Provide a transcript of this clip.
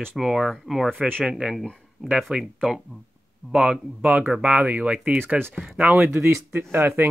Just more efficient and definitely don't bug or bother you like these, because not only do these things